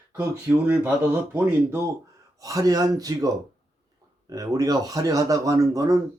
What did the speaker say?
그 기운을 받아서 본인도 화려한 직업, 우리가 화려하다고 하는 거는